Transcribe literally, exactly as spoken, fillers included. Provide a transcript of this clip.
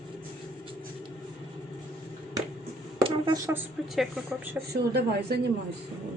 Я знайшла собі техніку вообще. Все, давай, занимайся.